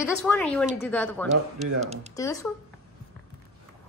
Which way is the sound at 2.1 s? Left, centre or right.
Centre.